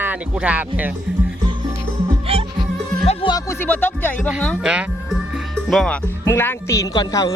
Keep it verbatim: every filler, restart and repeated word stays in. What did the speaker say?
นี่กูถามเนี่ย ว่าผัวกูสิบ่ตกใจบ่ฮะ ฮะบ่มึงล้างตีนก่อนเข้า